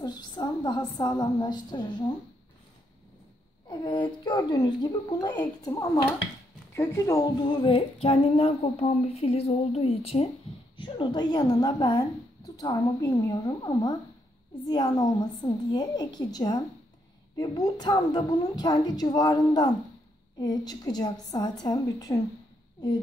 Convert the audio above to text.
Bastırırsam daha sağlamlaştırırım. Evet, gördüğünüz gibi bunu ektim ama kökü de olduğu ve kendinden kopan bir filiz olduğu için şunu da yanına ben tutar mı bilmiyorum ama ziyan olmasın diye ekeceğim. Ve bu tam da bunun kendi civarından çıkacak zaten bütün.